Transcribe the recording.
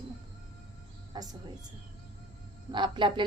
असं व्हायचं. मग आपल्या आपल्या.